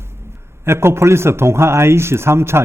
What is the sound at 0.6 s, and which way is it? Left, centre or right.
A man's voice, right.